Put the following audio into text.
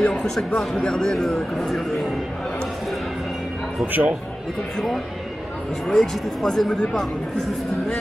Et entre chaque barre, je regardais le, comment dire, Concurrent. Les concurrents. Et je voyais que j'étais troisième au départ. Du coup, je me suis dit merde.